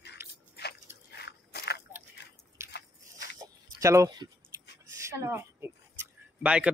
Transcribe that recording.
चलो। चलो। बाय कर।